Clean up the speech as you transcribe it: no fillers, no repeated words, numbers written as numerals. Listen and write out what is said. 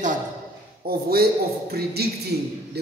Of way of predicting the